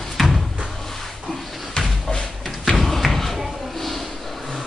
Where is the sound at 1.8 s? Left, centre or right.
Left.